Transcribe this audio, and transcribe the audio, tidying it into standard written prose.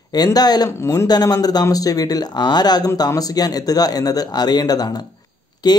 എന്തായാലും മുൻ ധനമന്ത്രി താമസിച്ച വീട്ടിൽ ആരാകും താമസിക്കാൻ എത്തുക എന്നത് അറിയേണ്ടതാണ്.